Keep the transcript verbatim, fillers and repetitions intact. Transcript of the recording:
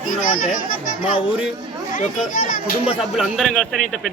అంటే మా ఊరి యొక్క కుటుంబ సభ్యులు అందరం కలిస్తేనే ఇంత పెద్ద.